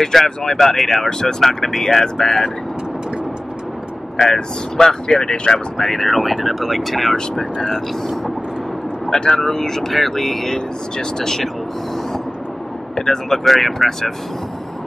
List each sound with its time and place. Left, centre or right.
0.0 s speech: centre
4.2 s speech: centre
5.1 s speech: left
5.8 s speech: centre
9.3 s speech: centre
10.5 s speech: centre
12.9 s speech: centre
13.4 s speech: centre